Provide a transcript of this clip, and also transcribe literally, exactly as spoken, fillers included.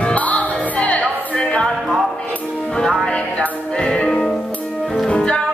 Mama says, Don't drink hot coffee lying down bed. Don't.